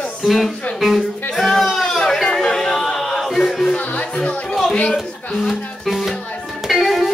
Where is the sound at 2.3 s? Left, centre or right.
Centre.